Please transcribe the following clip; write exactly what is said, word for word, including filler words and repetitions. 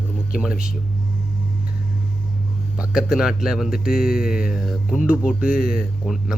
ஒரு முக்கியமான விஷயம். பக்கத்து நாட்டில் வந்துட்டு குண்டு போட்டு கொ.